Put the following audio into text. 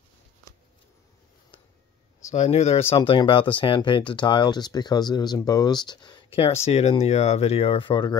So I knew there was something about this hand-painted tile just because it was embossed. Can't see it in the video or photograph.